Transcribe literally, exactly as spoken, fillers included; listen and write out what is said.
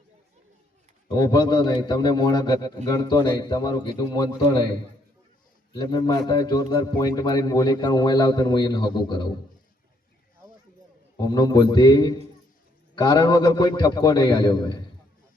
હું ભણતો નહીં, તમને મોણા ગણતો નહીં, તમારું કીધું માનતો નહીં. એટલે મેં માતાએ જોરદાર પોઈન્ટ મારીને બોલી કે હું લાવતો હું એને હગું કરાવું. ઓમનોમ બોલતી કારણ વગર કોઈ ઠપકો નહીં આલ્યો મેં.